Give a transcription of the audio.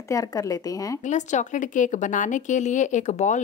तैयार कर लेते हैं। Eggless chocolate cake बनाने के लिए एक बॉल।